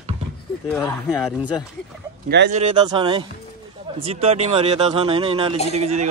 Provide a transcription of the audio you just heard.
त्यही भएर पनि हारिन्छ। गाइजहरू यता छन् है, जित्वा टिमहरू यता छन् होइन, यिनीहरूले जितेको जितेको।